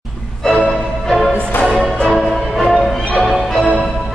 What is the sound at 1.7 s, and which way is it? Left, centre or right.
Music, centre.